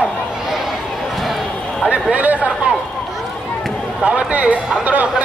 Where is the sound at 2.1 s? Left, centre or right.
Right.